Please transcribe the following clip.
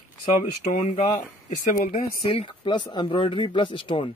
सब स्टोन का, इससे बोलते हैं silk plus embroidery plus stone.